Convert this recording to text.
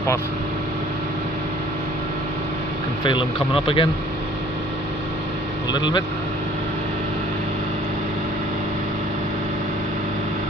Off. Can feel them coming up again a little bit.